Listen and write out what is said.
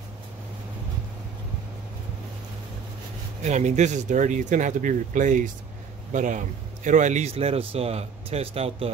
And I mean, this is dirty. It's gonna have to be replaced, but it'll at least let us test out the